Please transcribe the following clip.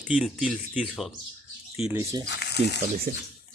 তিল তিল তিল ফল, তিল হয়েছে, তিল ফল হয়েছে।